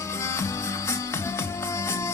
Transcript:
(no speech)